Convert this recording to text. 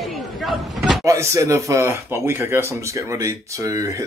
Right, it's the end of my week, I guess. I'm just getting ready to hit